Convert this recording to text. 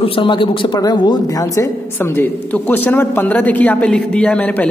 शर्मा के बुक से पढ़ रहे हैं वो ध्यान से समझे। तो क्वेश्चन नंबर 15 देखिए यहाँ पे लिख दिया है मैंने पहले।